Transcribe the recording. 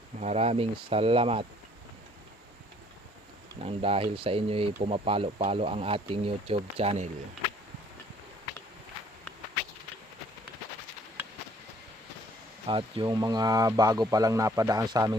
Maraming salamat. Nang dahil sa inyo ay pumapalo-palo ang ating YouTube channel. At yung mga bago pa lang napadaan sa aming